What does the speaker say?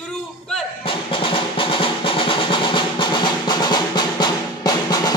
शुरू कर।